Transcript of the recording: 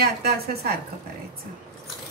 आता असं सारखं करायचं.